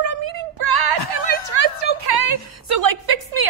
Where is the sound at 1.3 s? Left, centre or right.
Right.